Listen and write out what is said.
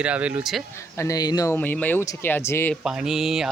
આવેલું છે અને એનો મહિમા એવું છે કે આજે પાણી.